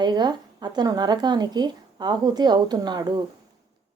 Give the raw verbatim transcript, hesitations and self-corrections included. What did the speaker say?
పైగా అతను నరకానికి ఆహుతి అవుతున్నాడు.